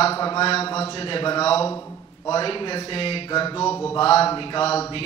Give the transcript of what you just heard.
फरमाया, मस्जिदें बनाओ और इनमें से गर्दो गुबार निकाल दिया।